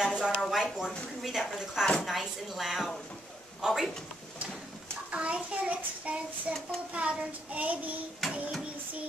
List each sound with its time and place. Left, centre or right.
0.0 s a sound: centre
0.5 s speech: centre
5.1 s child singing: right
8.2 s speech: centre